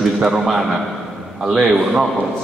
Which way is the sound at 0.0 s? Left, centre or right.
Centre.